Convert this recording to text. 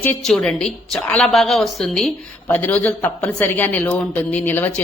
చూడండి, చాలా బాగా వస్తుంది. 10 రోజులు తప్పనిసరిగా నిల్వ ఉంటుంది. నిల్వ.